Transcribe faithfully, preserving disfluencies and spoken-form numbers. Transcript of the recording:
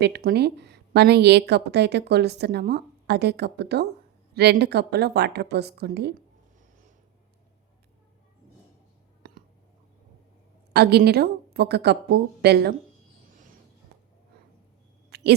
పెట్టుకుని మనం ఏ కప్పుతో అయితే కొలుస్తున్నామో అదే కప్పుతో రెండు కప్పుల వాటర్ పోసుకోండి. ఆ గిన్నెలో ఒక కప్పు బెల్లం. ఈ